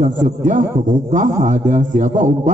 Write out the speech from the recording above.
Siapnya ke muka ada siapa umpan.